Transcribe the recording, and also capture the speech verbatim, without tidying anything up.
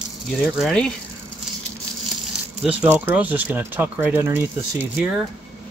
Get it ready. This Velcro is just gonna tuck right underneath the seat here.